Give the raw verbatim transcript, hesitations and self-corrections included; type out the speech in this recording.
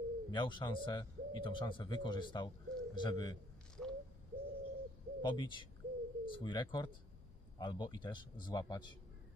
Miał szansę i tą szansę wykorzystał, żeby pobić swój rekord albo i też złapać.